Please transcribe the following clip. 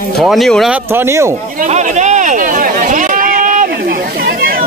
ทอนิ้วนะครับ ทอนิ้ว